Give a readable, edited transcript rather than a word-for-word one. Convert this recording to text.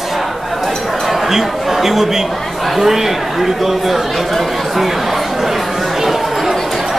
It would be great to go there, go to the museum.